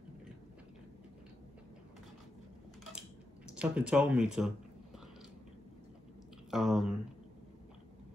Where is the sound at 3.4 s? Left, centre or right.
Centre.